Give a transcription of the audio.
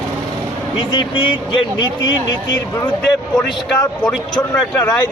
বিজেপির যে নীতির বিরুদ্ধে পরিষ্কার পরিচ্ছন্ন একটা রায়।